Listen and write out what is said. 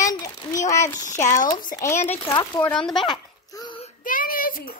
And you have shelves and a chalkboard on the back. That is